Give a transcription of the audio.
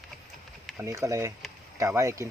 วันนี้ก็เลยกะว่าจะกิน